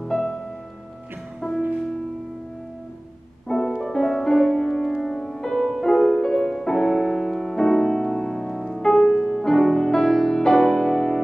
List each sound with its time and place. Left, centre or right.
0.0 s music: centre
1.4 s music: centre
3.4 s music: centre